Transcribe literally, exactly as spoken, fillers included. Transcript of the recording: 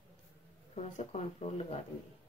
थोड़ा सा कॉर्नफ्लोर लगा देंगे।